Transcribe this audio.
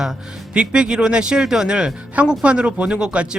빅뱅 이론의 셸던을 한국판으로 보는 것 같지.